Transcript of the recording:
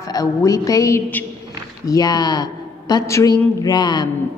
في أول page. Yeah, battering ram.